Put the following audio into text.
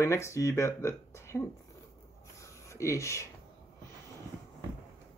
Next year, about the 10th-ish.